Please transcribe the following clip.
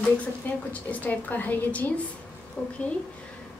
देख सकते हैं कुछ इस टाइप का है ये जीन्स। ओके।